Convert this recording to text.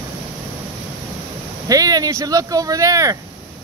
Hayden, you should look over there.